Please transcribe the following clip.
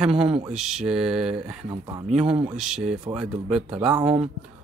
وإيش إحنا مطعميهم، وإيش فوائد البيض تبعهم.